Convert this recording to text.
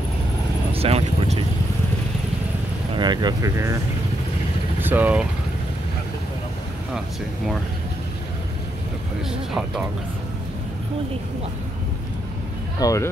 Sandwich boutique. I gotta go through here. So, oh, let's see more. Other places, hot dog. Oh, it is.